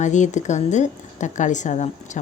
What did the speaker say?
மதியத்துக்கு வந்து தக்காளி சாதம்.